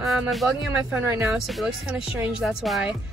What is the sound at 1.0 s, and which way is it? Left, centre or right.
Speech, right.